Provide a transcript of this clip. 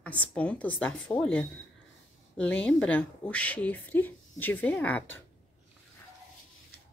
As pontas da folha lembra o chifre de veado.